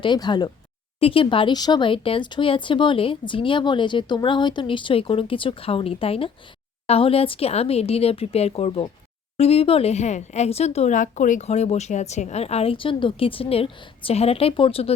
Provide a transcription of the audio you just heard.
এটাই ভালো। এদিকে বাড়ির সবাই টেন্সড হয়ে আছে বলে জিনিয়া বলে যে তোমরা হয়তো নিশ্চয়ই কোনো কিছু খাওনি, তাই না? তাহলে আজকে আমি ডিনার প্রিপেয়ার করব। রুবি বলে হ্যাঁ, একজন তো রাগ করে ঘরে বসে আছে আর আরেকজন তো কিচেনের চেহারাটাই পর্যন্ত।